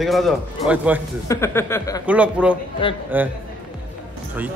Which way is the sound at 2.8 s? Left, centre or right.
Centre.